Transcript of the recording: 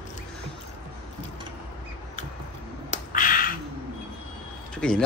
这个饮料。